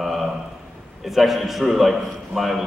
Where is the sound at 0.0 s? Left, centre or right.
Centre.